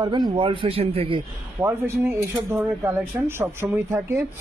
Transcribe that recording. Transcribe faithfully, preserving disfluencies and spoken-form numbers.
পারবেন world fashion থেকে। World ফ্যাশনে এইসব ধরনের কালেকশন সবসময় থাকে।